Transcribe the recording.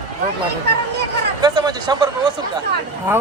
कसं म्हणजे 100 रुपये वसूल का?